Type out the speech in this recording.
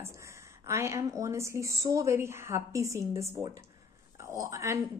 I am honestly so very happy seeing this boat. And